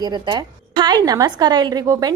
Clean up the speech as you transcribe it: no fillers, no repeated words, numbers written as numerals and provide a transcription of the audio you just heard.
ಇರುತ್ತೆ. ಹಾಯ್, ನಮಸ್ಕಾರ ಎಲ್ರಿಗೂ.